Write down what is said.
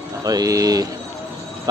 Ako'y.